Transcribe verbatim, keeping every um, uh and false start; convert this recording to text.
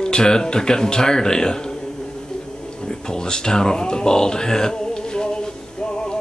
Ted. They're getting tired of you. Let me pull this down over the bald head.